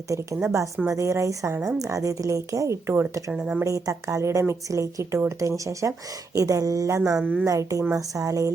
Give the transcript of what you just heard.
എടുത്തിരിക്കുന്ന ബസ്മതി റൈസാണ്. അത് ഇതിലേക്ക് ഇട്ട് കൊടുത്തിട്ടുണ്ട്. നമ്മുടെ ഈ തക്കാളിയുടെ മിക്സിലേക്ക് ഇട്ട് കൊടുത്തതിന് ശേഷം ഇതെല്ലാം നന്നായിട്ട് ഈ മസാലയിൽ